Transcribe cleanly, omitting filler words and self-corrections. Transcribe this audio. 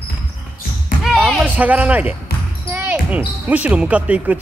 あんまり下がらないで。うん、むしろ向かっていく。